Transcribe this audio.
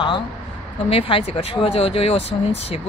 都没排几个车就又重新起步。